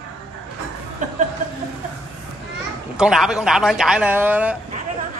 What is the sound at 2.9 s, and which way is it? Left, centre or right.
Speech, centre.